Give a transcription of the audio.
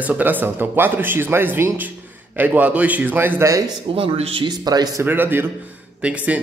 Essa operação. Então, 4x mais 20 é igual a 2x mais 10. O valor de x, para isso ser verdadeiro, tem que ser